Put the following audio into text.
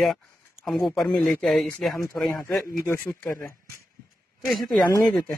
हमको ऊपर में लेके आए, इसलिए हम थोड़ा यहाँ पे वीडियो शूट कर रहे हैं। तो ऐसे तो ध्यान नहीं देते।